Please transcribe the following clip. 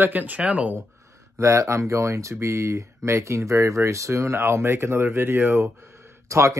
Second channel that I'm going to be making very, very soon. I'll make another video talking.